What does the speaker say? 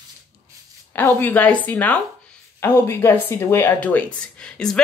I hope you guys see now. I hope you guys see the way I do it. It's very